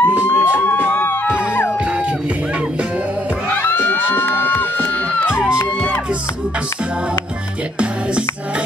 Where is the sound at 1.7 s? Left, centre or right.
Right.